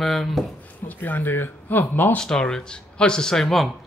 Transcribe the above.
What's behind here? Oh, more storage. Oh, it's the same one.